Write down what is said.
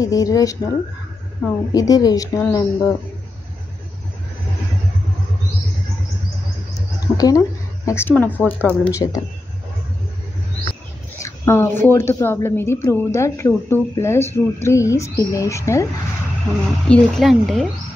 ఇది ఇర్రేషనల్, ఇది rational number. ఓకేనా? నెక్స్ట్ మనం ఫోర్త్ ప్రాబ్లం చేద్దాం. ఫోర్త్ ప్రాబ్లం ఇది, prove that √2 plus √3 is irrational. ఇది ఎట్లా అంటే